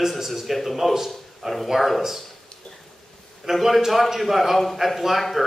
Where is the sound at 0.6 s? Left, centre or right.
Centre.